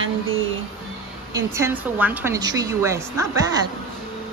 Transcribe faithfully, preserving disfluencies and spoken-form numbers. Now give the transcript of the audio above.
And the Intense for one twenty-three U S. Not bad.